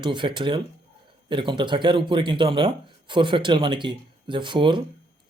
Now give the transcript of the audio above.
Two factorial এরকমটা থাকে। আর উপরে কিন্তু আমরা ফোর ফ্যাক্টোরিয়াল মানে কি, যে ফোর।